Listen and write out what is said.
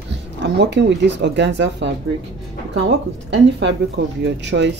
I'm working with this organza fabric. You can work with any fabric of your choice.